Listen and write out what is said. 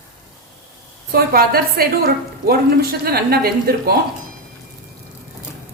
So இப்போ other சைடும் ஒரு நிமிஷத்தில் நல்லா வெந்திருக்கும்.